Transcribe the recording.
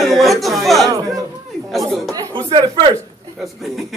What the fuck? That's cool. Who said it first? That's cool.